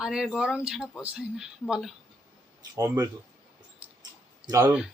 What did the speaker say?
আর এর গরম ছাড়া পোষায় না, বলো। অমৃত, দারুণ।